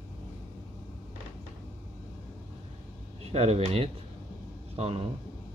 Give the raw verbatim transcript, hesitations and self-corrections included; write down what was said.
Și a revenit, sau nu?